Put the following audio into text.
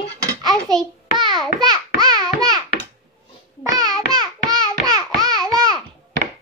I say, Baza, Baza, Baza, Baza, Baza.